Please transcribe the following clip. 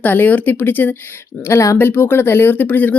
തലയുയർത്തി പിടിച്ച്, അല്ല, ആമ്പൽപ്പൂക്കൾ തലയുയർത്തി പിടിച്ചിരിക്കുന്ന.